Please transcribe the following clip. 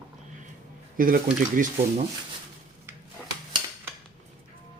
இதில் கொஞ்சம் க்ரீஸ் போடணும்.